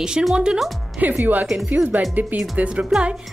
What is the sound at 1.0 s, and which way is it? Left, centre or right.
A woman's voice, right.